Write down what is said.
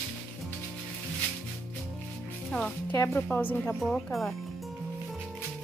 Ó, quebra o pauzinho com a boca lá.